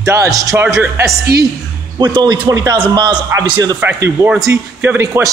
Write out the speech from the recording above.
Dodge Charger SE with only 20,000 miles, obviously under factory warranty. If you have any questions,